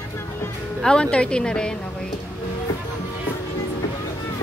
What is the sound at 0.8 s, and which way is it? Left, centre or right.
Speech, centre.